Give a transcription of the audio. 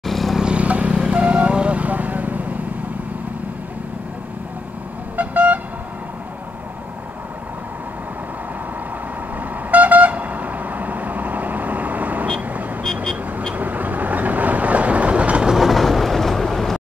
(no speech)